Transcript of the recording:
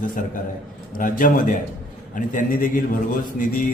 सरकार आहे, राज्यामध्ये आहे आणि त्यांनी देखील भरघोस निधी.